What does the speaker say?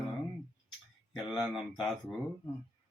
ಎಲ್ಲ ನಮ್ಮ ತಾತರು.